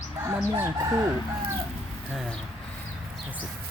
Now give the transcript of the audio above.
มะม่วงคู่